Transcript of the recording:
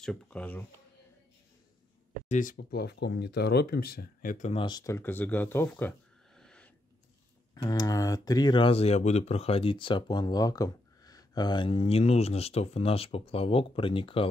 Все покажу. Здесь поплавком не торопимся. Это наша только заготовка. Три раза я буду проходить сапон лаком. Не нужно, чтобы в наш поплавок проникала.